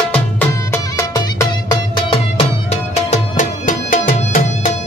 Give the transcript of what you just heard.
(no speech)